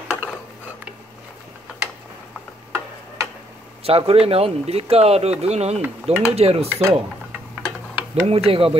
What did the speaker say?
자, 그러면 밀가루 눈은 농후제로서, 농후제가 뭐